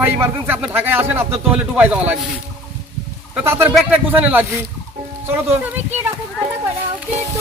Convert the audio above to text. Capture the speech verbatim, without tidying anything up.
ভাই ইমার্জেন্সি, আপনি ঢাকায় আসেন, আপনার তো হলে দুবাই যাওয়া লাগবে, তো তাড়াতাড়ি ব্যাগ ট্যাগ গুছানো লাগবে, চলো তো। তুমি কি রকম কথা কইলা?